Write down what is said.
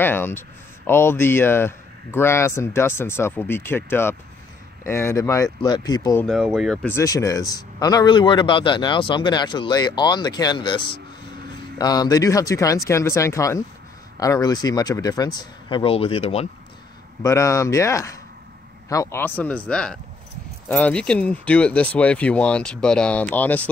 All the grass and dust and stuff will be kicked up, and it might let people know where your position is. I'm not really worried about that now, so I'm going to actually lay on the canvas. They do have two kinds, canvas and cotton. I don't really see much of a difference. I roll with either one. But yeah, how awesome is that? You can do it this way if you want, but honestly,